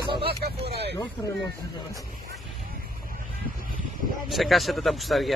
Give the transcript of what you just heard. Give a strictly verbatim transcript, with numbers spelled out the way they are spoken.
Ψεκάσετε τα πουσταριά.